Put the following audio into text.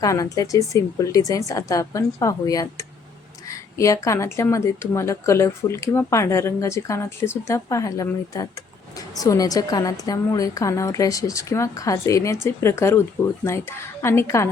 कानातल्याचे simple designs आता आपण पाहूयात. या कानातल्यामध्ये तुम्हाला कलरफुल किंवा पांढऱ्या रंगाचे कानातले सुद्धा पाहायला मिळतात. सोन्याच्या कानातल्यामुळे कानावर रॅशेस किंवा खाज येण्याचे प्रकार उद्भवत नाहीत आणि काना.